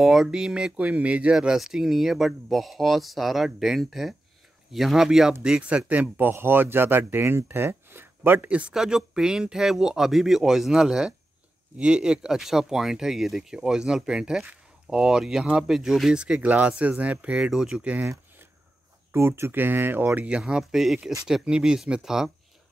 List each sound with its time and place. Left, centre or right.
0.0 s speech: centre
1.3 s speech: centre
5.4 s speech: centre; by 8.5 s right
8.5 s speech: right
8.7 s speech: centre
16.3 s speech: right
17.5 s speech: centre
17.8 s speech: right
19.1 s speech: right
20.2 s speech: centre